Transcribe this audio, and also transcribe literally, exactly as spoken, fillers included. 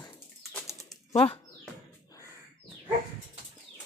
വാ.